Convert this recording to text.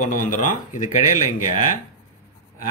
கொண்டு வந்துடுறோம். இதுக்கிடையில் இங்கே.